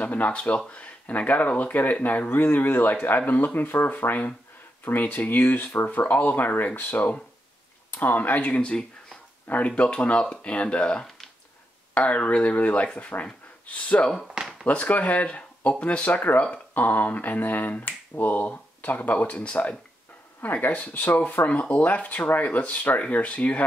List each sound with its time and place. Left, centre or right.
0.0 s speech: left
14.2 s a sound: centre
14.7 s speech: left